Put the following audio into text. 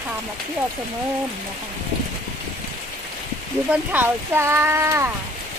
พามาเที่ยวเสมิมนะคะ อยู่บนเขาจ้า